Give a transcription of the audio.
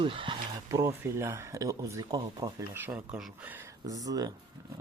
Профіля, з якого профіля, що я кажу? З